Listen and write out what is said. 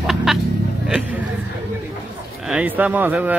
Ahí estamos.